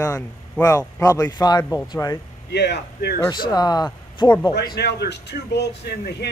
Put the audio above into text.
Done. Well, probably 5 bolts, right? Yeah, there's 4 bolts. Right now there's 2 bolts in the hinge.